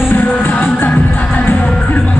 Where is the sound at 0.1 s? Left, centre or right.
Left.